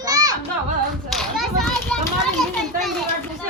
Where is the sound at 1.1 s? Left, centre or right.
Centre.